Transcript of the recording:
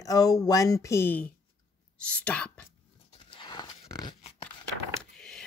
O1P. Stop.